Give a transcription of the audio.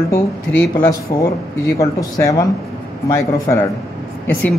To 3 plus 4 is equal to 7 microfarad. ये।